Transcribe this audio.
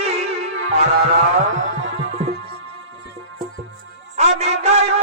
আমি নাই।